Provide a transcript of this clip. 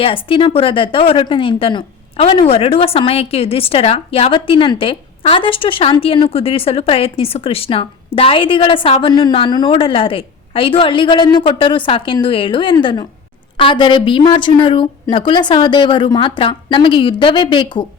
ಹಸ್ತಿನಾಪುರದತ್ತ ಹೊರಟು ನಿಂತನು. ಅವನು ಹೊರಡುವ ಸಮಯಕ್ಕೆ ಯುಧಿಷ್ಠಿರ ಯಾವತ್ತಿನಂತೆ, ಆದಷ್ಟು ಶಾಂತಿಯನ್ನು ಕುದುರಿಸಲು ಪ್ರಯತ್ನಿಸು ಕೃಷ್ಣ, ದಾಯಾದಿಗಳ ಸಾವನ್ನು ನಾನು ನೋಡಲಾರೆ. 5 ಹಳ್ಳಿಗಳನ್ನು ಕೊಟ್ಟರೂ ಸಾಕೆಂದು ಹೇಳು ಎಂದನು. ಆದರೆ ಭೀಮಾರ್ಜುನರು, ನಕುಲ ಸಹದೇವರು ಮಾತ್ರ ನಮಗೆ ಯುದ್ಧವೇ ಬೇಕು.